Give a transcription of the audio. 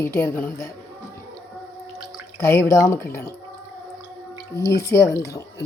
கிட்டே இருக்கணும். இதை கைவிடாமல் கிண்டணும். ஈஸியாக வந்துடும்.